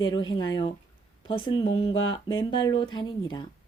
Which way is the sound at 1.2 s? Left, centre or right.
Left.